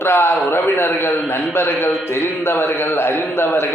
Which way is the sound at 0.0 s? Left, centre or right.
Left.